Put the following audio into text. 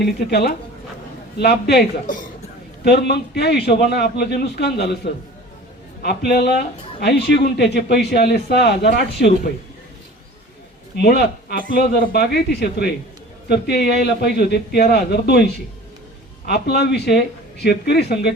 जमिनीचे त्याला लाभ द्यायचा. तर मग त्या हिशोबानं आपलं जे नुकसान झालं सर, आपल्याला 80 गुंठ्याचे पैसे आले 6,800 रुपये. मुळात आपलं जर बागायती क्षेत्र आहे तर ते यायला पाहिजे होते 13,200. आपला विषय शेतकरी संघटना.